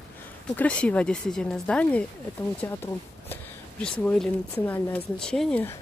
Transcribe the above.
Ну, красивое действительно здание. Этому театру присвоили национальное значение.